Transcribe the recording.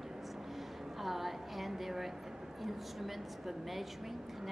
And there are instruments for measuring.